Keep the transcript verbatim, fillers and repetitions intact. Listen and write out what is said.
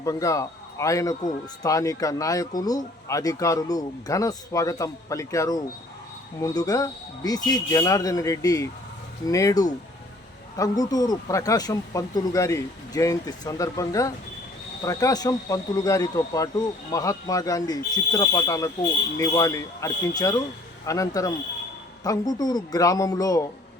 సందర్భంగా ఆయనకు స్థానిక నాయకులు, అధికారులు ఘన స్వాగతం పలికారు. ముందుగా బీసీ జనార్దన్ రెడ్డి నేడు టంగుటూరి ప్రకాశం పంతులు గారి జయంతి సందర్భంగా ప్రకాశం పంతులు గారితో పాటు మహాత్మా గాంధీ చిత్రపటాలకు నివాళి అర్పించారు. అనంతరం టంగుటూరు గ్రామంలో.